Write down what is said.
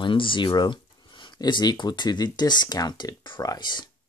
10 is equal to the discounted price.